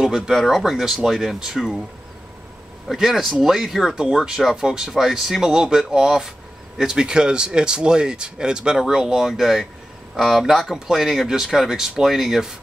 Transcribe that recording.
Little bit better. I'll bring this light in too. Again, it's late here at the workshop, folks. If I seem a little bit off, it's because it's late and it's been a real long day. I'm not complaining. I'm just kind of explaining if